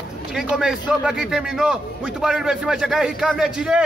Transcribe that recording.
De quem começou pra quem terminou, muito barulho pra cima de HRK, minha direita.